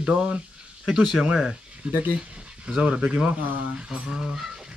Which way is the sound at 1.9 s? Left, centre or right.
Right.